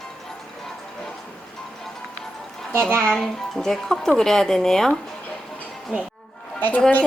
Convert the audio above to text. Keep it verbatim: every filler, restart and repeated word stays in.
짜잔. 이제 컵도 그려야 되네요. 네. 나 이건.